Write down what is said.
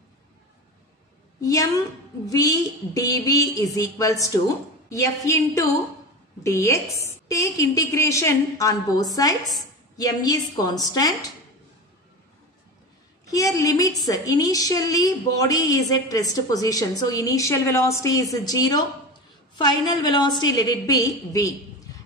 MVdV is equals to F into dx. Take integration on both sides. M is constant. Here limits, initially body is at rest position. So initial velocity is 0. Final velocity, let it be V.